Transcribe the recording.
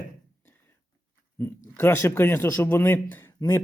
Краще б, звісно, щоб вони не